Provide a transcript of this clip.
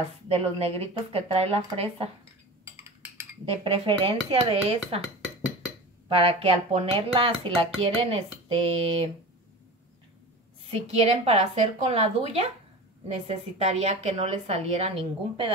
De los negritos que trae la fresa. De preferencia de esa. Para que al ponerla, si la quieren, si quieren para hacer con la duya, necesitaría que no le saliera ningún pedazo.